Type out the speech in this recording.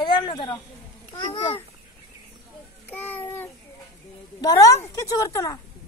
ধরো ধরো, কিছু করতো না।